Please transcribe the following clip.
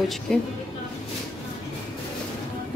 Очки.